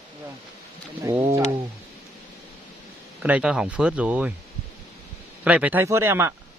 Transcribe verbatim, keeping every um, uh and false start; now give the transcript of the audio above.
Ồ. Cái này cho hỏng phớt rồi. Cái này phải thay phớt em ạ.